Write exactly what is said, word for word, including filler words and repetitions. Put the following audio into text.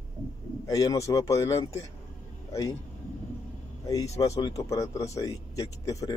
Ahí ya no se va para adelante. Ahí, ahí se va solito para atrás. Ahí ya quité freno.